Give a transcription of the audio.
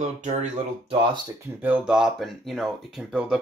Little dirty, little dust, it can build up, and you know, it can build up.